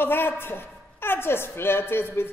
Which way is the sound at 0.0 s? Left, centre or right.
Left.